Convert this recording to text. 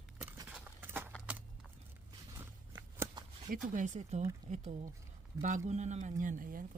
Ito guys, ito, bago na naman yan. Ayan.